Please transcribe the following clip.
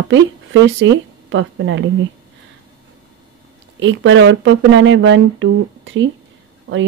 पे फिर से पफ बना लेंगे। एक बार और पफ बनाना है, 1 2 3, और।